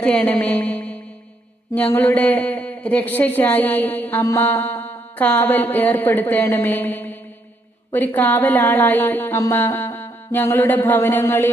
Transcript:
ണമേ. ഞങ്ങളുടെ രക്ഷയ്ക്കായി അമ്മ കാവൽ ഏർപ്പെടുത്തണമേ. ഒരു കാവലാളായി അമ്മ ഞങ്ങളുടെ ഭവനങ്ങളിൽ.